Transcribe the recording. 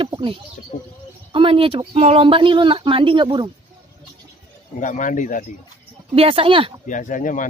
Cepuk nih. Cepuk. Oh, mandinya cepuk. Mau lomba nih lu mandi nggak burung? Nggak mandi tadi. Biasanya? Biasanya mandi.